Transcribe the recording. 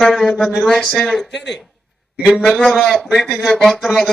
ಕರ್ತವ್ಯವನ್ನು ನಿರ್ವಹಿಸಿ ನಿಮ್ಮೆಲ್ಲರ ಪ್ರೀತಿಗೆ ಪಾತ್ರರಾದ.